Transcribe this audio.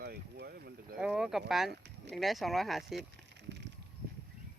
ได้กล้วยมันจะได้ โอ้ กับปานอยากได้ 250